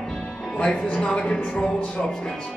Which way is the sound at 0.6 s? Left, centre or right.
Left.